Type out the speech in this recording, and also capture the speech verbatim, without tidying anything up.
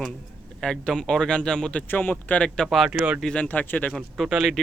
একদম অর্গানজার মধ্যে চমৎকার একটা party war design থাকছে। দেখুন, টোটালি।